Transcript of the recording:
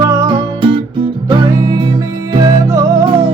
তাই নিয়ে গো।